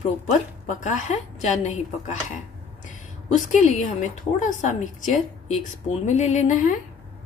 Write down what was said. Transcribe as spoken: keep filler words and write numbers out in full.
Proper पका है या नहीं पका है। उसके लिए हमें थोड़ा सा मिक्सचर एक स्पून में ले लेना है।